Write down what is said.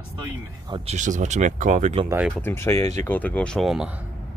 Stoimy. Chodźcie jeszcze zobaczymy, jak koła wyglądają po tym przejeździe koło tego oszołoma.